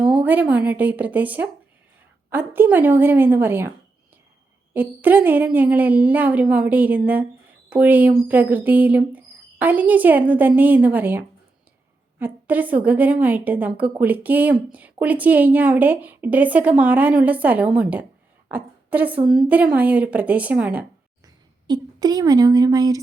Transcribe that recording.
മനോഹരമാണ് കേട്ടോ ഈ പ്രദേശം, അതിമനോഹരമെന്ന് പറയാം. എത്ര നേരം ഞങ്ങളെല്ലാവരും അവിടെ ഇരുന്ന് പുഴയും പ്രകൃതിയിലും അലിഞ്ഞു ചേർന്ന് തന്നെ എന്ന് പറയാം. അത്ര സുഖകരമായിട്ട് നമുക്ക് കുളിക്കുകയും കുളിച്ച് കഴിഞ്ഞാൽ അവിടെ ഡ്രസ്സൊക്കെ മാറാനുള്ള സ്ഥലവുമുണ്ട്. അത്ര സുന്ദരമായ ഒരു പ്രദേശമാണ്. ഇത്രയും മനോഹരമായൊരു.